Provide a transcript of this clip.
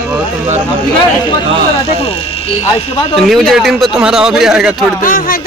ठीक है, इसके बाद देख लो। इसके बाद न्यूज़ 18 पर तुम्हारा अभी आएगा थोड़ी देर में।